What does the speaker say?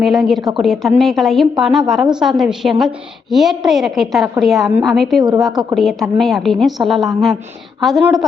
மேலோங்கி இருக்கக்கூடிய தன்மைகளையும் பண வரவு சார்ந்த விஷயங்கள் ஏற்ற இறக்கை தரக்கூடிய அமைப்பை உருவாக்கக்கூடிய தன்மை அப்படின்னு சொல்லலாங்க. அதனோடு.